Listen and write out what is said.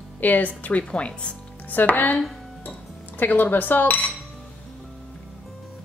Is 3 points. So then take a little bit of salt.